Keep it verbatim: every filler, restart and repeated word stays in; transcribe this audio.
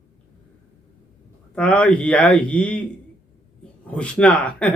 आता ह्या ही घोषणा.